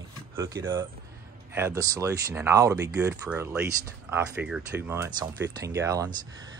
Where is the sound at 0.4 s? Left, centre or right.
Centre.